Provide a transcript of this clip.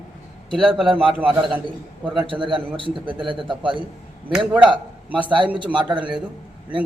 చిల్లర పిల్లల మాటలు మాట్లాడకండి. కోరుకంటి చందర్ గారిని విమర్శించే పెద్దలైతే తప్పది. మేము కూడా మా స్థాయి మించి మాట్లాడడం లేదు. నేను.